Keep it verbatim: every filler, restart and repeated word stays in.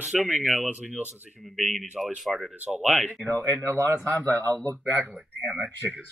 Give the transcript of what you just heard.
Assuming uh, Leslie Nielsen's a human being and he's always farted his whole life. You know, and a lot of times I, I'll look back and like, damn, that chick is.